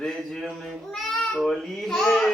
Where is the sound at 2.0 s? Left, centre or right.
Centre.